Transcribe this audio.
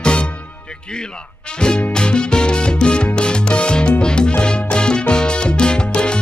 Tequila.